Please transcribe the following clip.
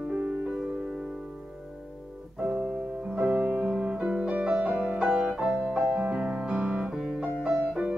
(no speech)